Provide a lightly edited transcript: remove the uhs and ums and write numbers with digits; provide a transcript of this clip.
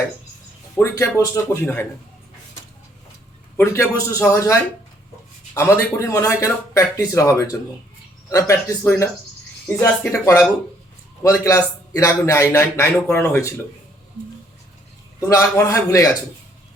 পরীক্ষার প্রশ্ন কঠিন হয় না, পরীক্ষার প্রশ্ন সহজ হয়। আমাদের কঠিন মনে হয় কেন? প্র্যাকটিসের অভাবের জন্য। আমরা প্র্যাকটিস করি না। এই যে আজকে এটা করাবো, তোমাদের ক্লাস এর আগে নাইনও করানো হয়েছিল, তোমরা আর মনে হয় ভুলে গেছো।